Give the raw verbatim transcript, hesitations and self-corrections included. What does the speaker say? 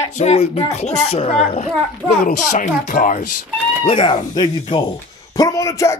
So it'll be closer. Look at those shiny cars. Look at them. There you go. Put them on the track.